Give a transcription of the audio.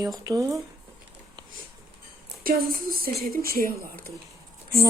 Yoxdur. Yazısız istəsəydim şey alardım.